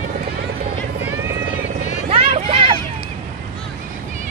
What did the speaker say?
Now, stop!